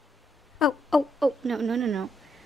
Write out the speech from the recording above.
Oh, oh, oh, no, no, no, no.